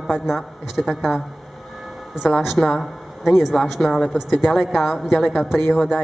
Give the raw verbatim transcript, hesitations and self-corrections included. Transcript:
Napadná ešte taká zvláštna, nie zvláštna, ale proste ďaleká, ďaleká príhoda.